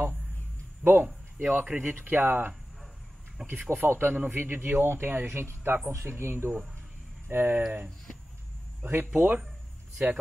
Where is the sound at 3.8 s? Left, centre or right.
Right.